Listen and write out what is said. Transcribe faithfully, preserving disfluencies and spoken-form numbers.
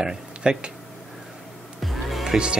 Very thick. Please